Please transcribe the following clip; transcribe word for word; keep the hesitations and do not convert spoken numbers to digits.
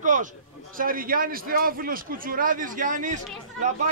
Σαριγιάννης Θεόφιλος, Κουτσουράδης Γιάννης, Λαμπάκης.